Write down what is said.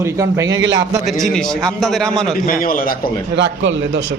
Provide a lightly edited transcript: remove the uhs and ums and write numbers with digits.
কারণ ভেঙে গেলে আপনাদের জিনিস, আপনাদের আমানত। ভেঙে বলে রাগ করলে। রাগ করলে দর্শক।